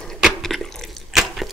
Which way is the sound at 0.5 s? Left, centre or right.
Centre.